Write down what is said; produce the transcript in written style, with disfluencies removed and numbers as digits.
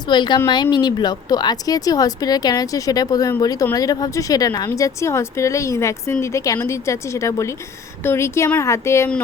Welcome my mini blog. তো আজকে যাচ্ছি হসপিটাল, কেন যাচ্ছি সেটা প্রথমে বলি। তোমরা যেটা ভাবছো সেটা না, আমি যাচ্ছি হসপিটালে ভ্যাকসিন দিতে। কেন দিতে যাচ্ছি সেটা বলি। তো রিকি আমার হাতে।